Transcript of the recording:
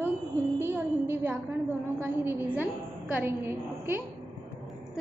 लोग हिंदी और हिंदी व्याकरण दोनों का ही रिवीजन करेंगे। ओके। तो